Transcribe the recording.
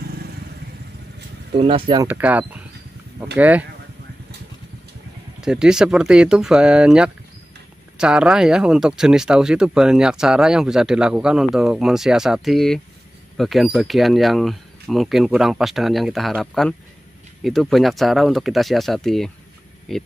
Tunas yang dekat. Oke. Jadi seperti itu, banyak cara ya untuk jenis tausi itu, banyak cara yang bisa dilakukan untuk mensiasati bagian-bagian yang mungkin kurang pas dengan yang kita harapkan. Itu banyak cara untuk kita siasati.